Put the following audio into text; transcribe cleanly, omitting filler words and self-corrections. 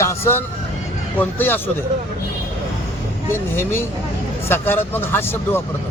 शासन कोणतंही असू दे, ते नेहमी सकारात्मक हाच शब्द वापरतात.